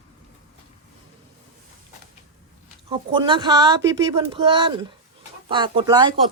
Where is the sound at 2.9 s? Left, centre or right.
Centre.